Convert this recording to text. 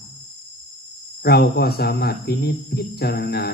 เราก็สามารถพินิจพิจารณา